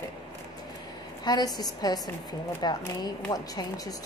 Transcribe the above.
How does this person feel about me? What changes